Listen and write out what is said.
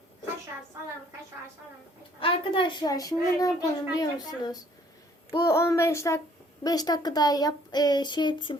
Kaşar, salam, kaşar, salam, kaşar. Arkadaşlar, şimdi ne yapalım biliyor musunuz? Bu 15 dakika 5 dakika daha yap şey etsin.